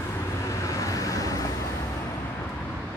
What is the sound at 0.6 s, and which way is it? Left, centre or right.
Vehicle, left.